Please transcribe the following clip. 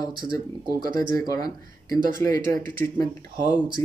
হচ্ছে যে কলকাতায় যেয়ে করান, কিন্তু আসলে এটার একটা ট্রিটমেন্ট হওয়া উচিত।